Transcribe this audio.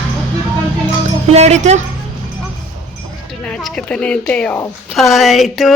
ಇಲ್ಲ ಹೊಡಿತು. ಅಷ್ಟು ನಾಚ್ಕತಾನೆ ಅಂತೆ. ಅಪ್ಪ ಆಯಿತು.